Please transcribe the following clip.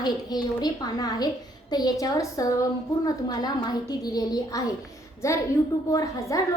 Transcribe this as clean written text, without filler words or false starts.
आहेत, हे एवढे पानं आहेत, तर याच्यावर संपूर्ण तुम्हाला माहिती दिलेली आहे. जर यूट्यूबवर 1000.